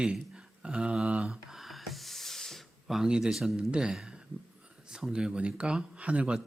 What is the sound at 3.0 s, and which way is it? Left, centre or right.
Speech, centre.